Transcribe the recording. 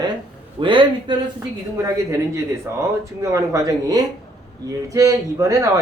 왜 밑변을 수직 이등분하게 되는지에 대해서 증명하는 과정이 예제 2번에 나와.